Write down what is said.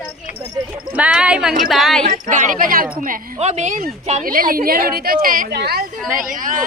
By મંગી, by. ગાડી પર જાઉં છું મેં. ઓ બેન, એટલે લિનિયર ઉડી તો છે.